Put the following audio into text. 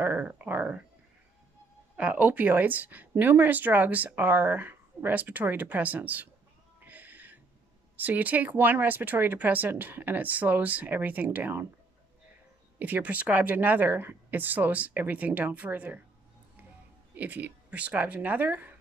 are opioids. Numerous drugs are respiratory depressants. So you take one respiratory depressant and it slows everything down. If you're prescribed another, it slows everything down further. If you prescribed another,